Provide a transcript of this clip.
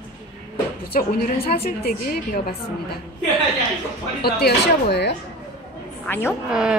그렇죠? 오늘은 사슬뜨기 배워봤습니다. 어때요? 쉬워 보여요? 아니요.